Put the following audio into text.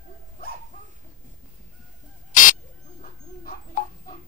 (no speech)